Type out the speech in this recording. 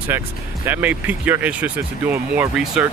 Text. That may pique your interest into doing more research.